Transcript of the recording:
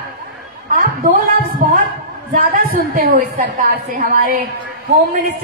आप दो लफ्ज बहुत ज्यादा सुनते हो इस सरकार से, हमारे होम मिनिस्टर।